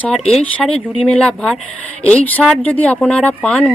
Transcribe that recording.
সার, এই সারে জুড়ি মেলা ভার। এই সার যদি আপনারা পান।